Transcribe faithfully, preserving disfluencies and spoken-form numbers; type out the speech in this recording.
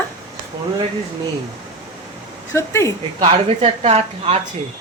Spondylitis নেই। সত্যি? এই কার্ভেচারটা আছে।